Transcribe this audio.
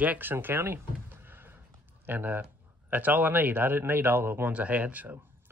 Jackson County. And that's all I need. I didn't need all the ones I had, so.